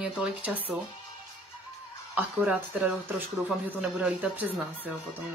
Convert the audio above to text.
Tolik času. Akorát teda trošku doufám, že to nebude lítat přes nás, jo, potom.